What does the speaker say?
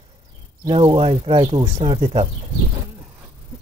Now I'll try to start it up.